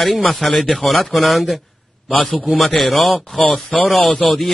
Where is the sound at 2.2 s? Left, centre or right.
Left.